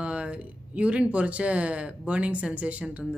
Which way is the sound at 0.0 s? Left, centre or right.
Right.